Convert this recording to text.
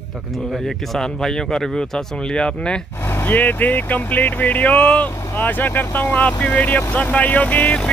तो ये किसान भाइयों का रिव्यू था, सुन लिया आपने। ये थी कंप्लीट वीडियो। आशा करता हूँ आपकी वीडियो पसंद आई होगी।